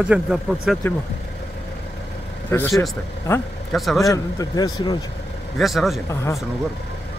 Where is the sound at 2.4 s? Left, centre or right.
Centre.